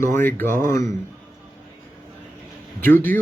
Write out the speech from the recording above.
নয় গান, যদিও।